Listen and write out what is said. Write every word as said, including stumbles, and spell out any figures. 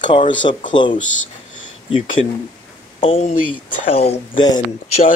Cars up close, you can only tell then just.